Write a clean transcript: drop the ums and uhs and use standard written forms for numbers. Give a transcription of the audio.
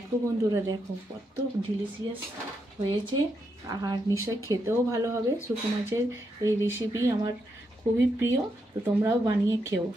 দেখো বন্ধুরা, দেখো কত ডিলিশিয়াস হয়েছে, আর নিশ্চয়ই খেতেও ভালো হবে। শুকো মাছের এই রেসিপি আমার খুবই প্রিয়, তো তোমরাও বানিয়ে খেও।